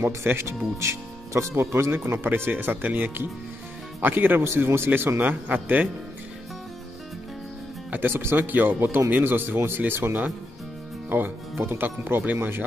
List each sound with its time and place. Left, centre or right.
0.5 s speech: right
1.9 s speech: right
5.2 s a man's voice: right
7.9 s speech: right